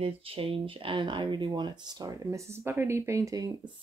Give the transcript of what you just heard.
Change, and I really wanted to start a Mrs. Butterly painting.